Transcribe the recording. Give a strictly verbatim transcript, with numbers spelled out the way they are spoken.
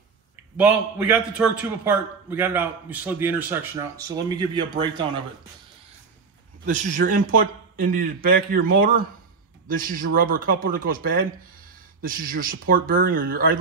Well, we got the torque tube apart. We got it out. We slid the intersection out. So let me give you a breakdown of it. This is your input into the back of your motor. This is your rubber coupler that goes bad. This is your support bearing or your idler.